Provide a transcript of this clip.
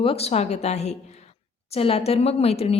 स्वागत आहे. चला तर मग मैत्रिणी.